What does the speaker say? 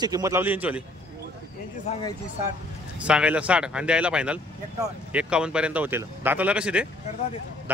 किंमत लावली यांचीवाली? यांची सांगायची 60. सांगायला 60 आणि द्यायला फायनल? 51. 51 पर्यंत होतील. दाताला कसे ते? करता.